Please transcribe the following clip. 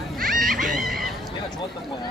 내가 좋았던 거야.